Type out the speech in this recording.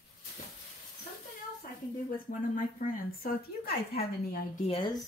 Something else I can do with one of my friends. So if you guys have any ideas